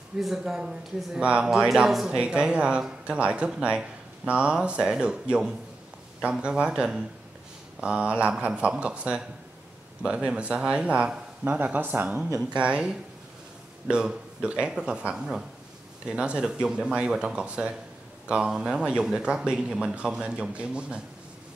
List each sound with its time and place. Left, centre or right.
0.2 s speech: centre; by 12.2 s right
12.5 s speech: centre